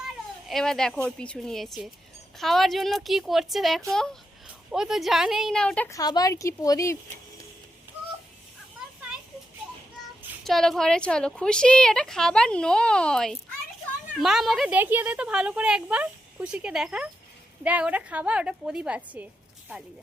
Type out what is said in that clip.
এবার দেখো ওর পিছু নিয়েছে খাওয়ার জন্য কি করছে দেখো। ও তো জানেই না ওটা খাবার কি প্রদীপ। চলো ঘরে চলো। খুশি, এটা খাবার নয়। মা ওকে দেখিয়ে দে তো ভালো করে একবার, খুশিকে দেখা। দেখ ওটা খাবার, ওটা প্রদীপ আছে। পালিয়ে।